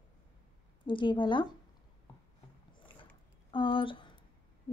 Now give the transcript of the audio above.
ये वाला। और।